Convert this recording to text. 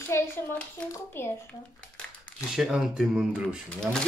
W dzisiejszym odcinku pierwszy. Dzisiaj anty mądrusiu. Ja mówię.